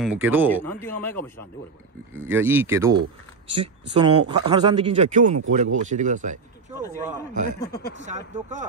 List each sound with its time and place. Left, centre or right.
0.0 s speech: centre
0.5 s speech: centre
2.1 s a man's voice: centre; by 8.6 s right